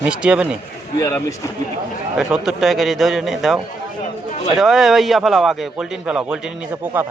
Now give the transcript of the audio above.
মিষ্টি হবে নি? পেয়ারা মিষ্টি। 70 টাকা কেজি দাও। এটা ওই ইয়া ফেলাও আগে, পোলট্রিন ফেলাও, পোলট্রিনের নিচে পোকা।